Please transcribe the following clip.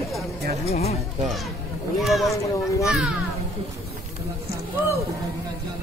Ya semua.